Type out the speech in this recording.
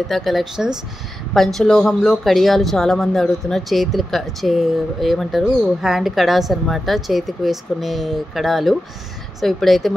Collections పంచలోహంలో కడియాలు చాలామంది అడుగుతున్నారు. చేతులు ఏమంటారు, హ్యాండ్ కడాస్ అనమాట, చేతికి వేసుకునే కడాలు. సో ఇప్పుడైతే.